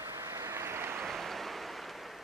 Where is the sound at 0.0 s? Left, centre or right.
Right.